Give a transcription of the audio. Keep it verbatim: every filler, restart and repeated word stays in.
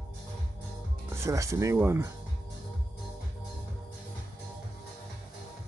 So that's the new one.